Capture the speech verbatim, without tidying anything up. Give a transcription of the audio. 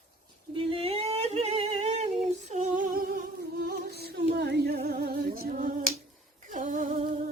Bilirim susmayacak.